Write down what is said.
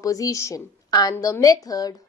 Position and the method.